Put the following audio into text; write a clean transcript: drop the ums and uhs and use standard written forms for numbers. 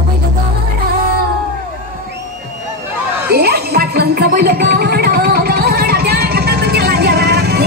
बैलगाडा, ए पाटलांचा बैलगाडा, गाडा त्या घाटात गेला.